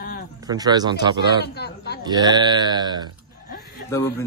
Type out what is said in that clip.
French fries on top of that. Yeah. That would be.